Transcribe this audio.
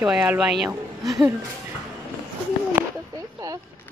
Que voy al baño. Qué bonitas estas.